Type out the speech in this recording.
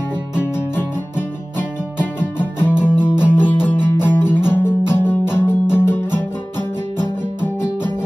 (no speech)